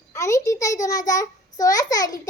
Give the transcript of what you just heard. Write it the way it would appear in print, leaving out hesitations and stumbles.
आणि तिथे 2016 साली.